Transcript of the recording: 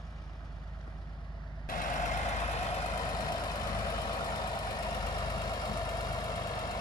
(no speech)